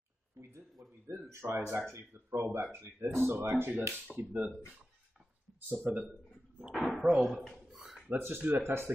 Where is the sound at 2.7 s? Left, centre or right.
Right.